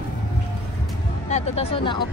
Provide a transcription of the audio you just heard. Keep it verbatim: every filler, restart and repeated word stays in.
Nato ta so na.